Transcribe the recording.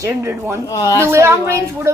Standard one. The Oh, that's probably why. long range would have.